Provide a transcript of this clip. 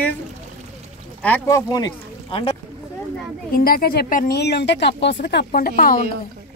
Aquaponics under ఇందాక చెప్పారు, నీళ్లు ఉంటే కప్ప వస్తుంది, కప్ప ఉంటే పాము ఉంటుంది.